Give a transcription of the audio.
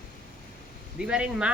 દિવાળીની.